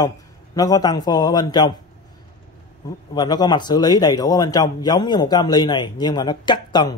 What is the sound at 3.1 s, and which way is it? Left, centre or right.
A man's voice, centre.